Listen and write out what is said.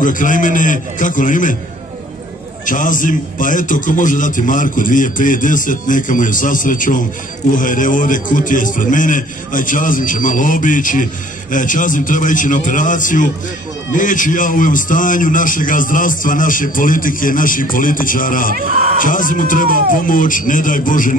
Je kraj mene, kako na ime? Čazim, pa eto, ko može dati Marku 2, 5, 10, neka mu je sa srećom, uhajde ovdje kutije ispred mene, a i Čazim će malo obići. Čazim treba ići na operaciju, neću ja u ovom stanju našega zdravstva, naše politike, naših političara. Čazimu treba pomoć, ne daj Bože.